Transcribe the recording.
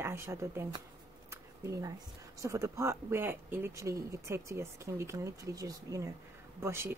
Eyeshadow then really nice. So for the part where it literally you tape to your skin, you can literally just, you know, brush it.